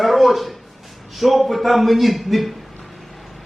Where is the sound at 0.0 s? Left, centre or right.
Centre.